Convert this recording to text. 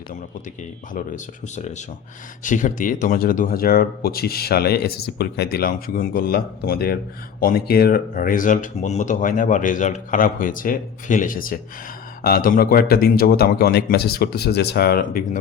তোমরা প্রত্যেকেই ভালো রয়েছো, সুস্থ রয়েছো। শিক্ষার্থী, তোমরা যারা 2025 সালে এসএসসি পরীক্ষায় দিলা, অংশগ্রহণ করলা, তোমাদের অনেকের রেজাল্ট মনমতো হয় না বা রেজাল্ট খারাপ হয়েছে, ফেল এসেছে। তোমরা কয়েকটা দিন যাবত আমাকে অনেক মেসেজ করতেছো যে স্যার, বিভিন্ন